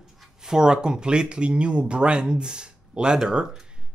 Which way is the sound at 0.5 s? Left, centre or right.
Centre.